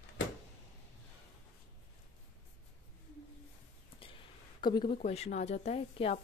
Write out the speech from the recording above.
कभी कभी क्वेश्चन आ जाता है कि आप।